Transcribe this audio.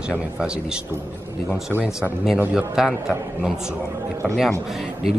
Siamo in fase di studio, di conseguenza meno di 80 non sono, e parliamo degli